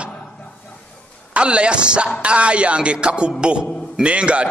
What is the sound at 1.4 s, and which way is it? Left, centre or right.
A man's voice, right.